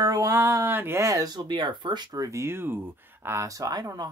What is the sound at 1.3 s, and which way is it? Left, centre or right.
Speech, right.